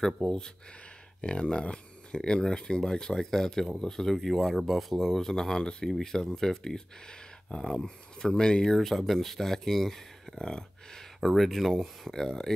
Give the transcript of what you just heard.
Triples and interesting bikes like that, the Suzuki Water Buffaloes and the Honda CB750s. For many years, I've been stacking original